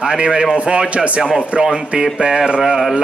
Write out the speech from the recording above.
Animeremo Foggia, siamo pronti per